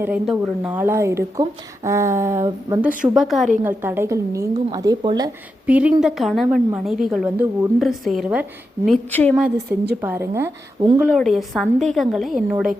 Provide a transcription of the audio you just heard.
நிறைந்த ஒரு நாளாக இருக்கும். வந்து சுபகாரியங்கள் தடைகள் நீங்கும். அதே போல் பிரிந்த கணவன் மனைவிகள் வந்து ஒன்று சேர்வர். நிச்சயமாக இது செஞ்சு பாருங்கள். உங்களுடைய சந்தேகங்களை என்னுடைய